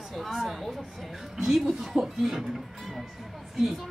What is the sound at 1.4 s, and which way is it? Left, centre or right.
A woman's voice, centre.